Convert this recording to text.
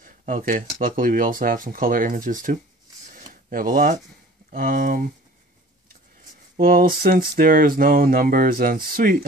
Okay, luckily we also have some color images too. We have a lot. Well, since there is no numbers and sweet.